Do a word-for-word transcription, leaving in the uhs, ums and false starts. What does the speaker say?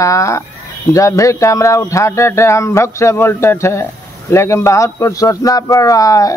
जब भी कैमरा उठाते थे हम भक्त से बोलते थे, लेकिन बहुत कुछ सोचना पड़ रहा है।